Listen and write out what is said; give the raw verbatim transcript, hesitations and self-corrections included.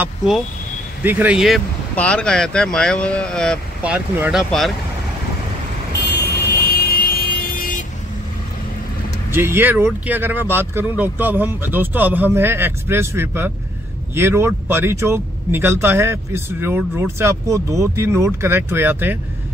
आपको दिख रही है पार्क आया था, माया पार्क, नोएडा पार्क। ये रोड की अगर मैं बात करूं डॉक्टर, अब हम दोस्तों अब हम हैं एक्सप्रेस वे पर। ये रोड परी चौक निकलता है। इस रोड रोड से आपको दो तीन रोड कनेक्ट हो जाते हैं।